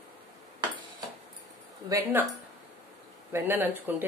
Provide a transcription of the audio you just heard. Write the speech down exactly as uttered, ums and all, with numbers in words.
వెన్న వెన్న నంచుకుంటే.